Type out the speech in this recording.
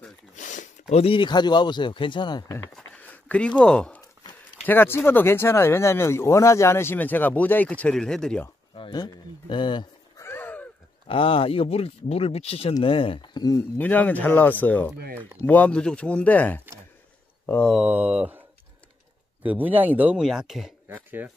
어디 이리 가지고 와보세요. 괜찮아요. 예. 그리고 제가 찍어도 괜찮아요. 왜냐하면 원하지 않으시면 제가 모자이크 처리를 해드려. 아, 예. 예. 아, 이거 물을 묻히셨네. 문양은 잘 나왔어요. 모함도 좀 좋은데, 그 문양이 너무 약해. 약해요?